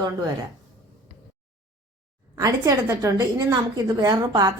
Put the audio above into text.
വരാം. അടിച്ചെടുത്തിട്ടുണ്ട്. ഇനി നമുക്കിത് വേറൊരു പാത്രം.